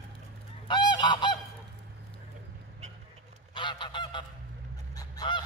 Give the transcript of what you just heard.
(no speech)